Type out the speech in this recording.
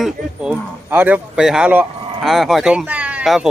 ผมเอาเดี๋ยวไปหาเลาะหาหอยทมครับผม